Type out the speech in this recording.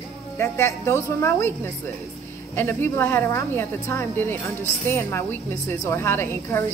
Those were my weaknesses. And the people I had around me at the time didn't understand my weaknesses or how to encourage.